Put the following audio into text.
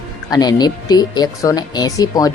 અને Nifty 180 point.